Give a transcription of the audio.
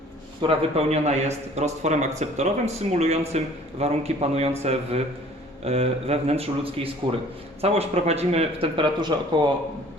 Która wypełniona jest roztworem akceptorowym symulującym warunki panujące we wnętrzu ludzkiej skóry. Całość prowadzimy w temperaturze około